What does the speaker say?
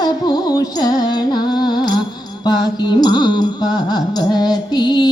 ഭൂഷണ പാഹി മാം പാർവതി.